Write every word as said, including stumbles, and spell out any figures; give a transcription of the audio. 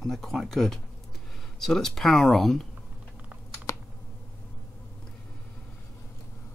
And they're quite good. So let's power on.